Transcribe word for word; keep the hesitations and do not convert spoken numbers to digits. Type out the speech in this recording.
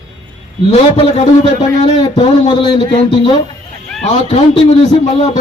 లోపలికి అడుగు పెట్టగానే టౌన్ మొదలైంది కౌంటింగ్. ఆ కౌంటింగ్ చూసి మళ్ళా.